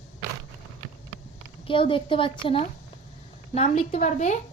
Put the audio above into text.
কেউ দেখতে পাচ্ছে না। নাম লিখতে পারবে?